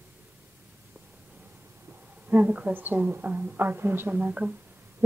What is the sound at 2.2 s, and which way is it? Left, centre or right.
A woman's voice, right.